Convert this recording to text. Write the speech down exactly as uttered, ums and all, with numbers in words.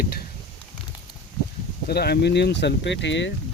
तर ammonium sulphate हे.